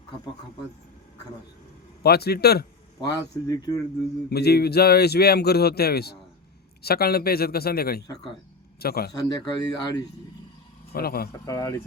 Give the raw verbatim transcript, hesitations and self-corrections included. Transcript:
खपा खपा खलास. पाच लिटर? पाच लिटर दूध. म्हणजे ज्यावेळेस व्यायाम करत होता त्यावेळेस? हा. सकाळनं प्यायचं का संध्याकाळी? सकाळ. सकाळ. संध्याकाळी अडीच लिटर. हो का? सकाळ अडीच.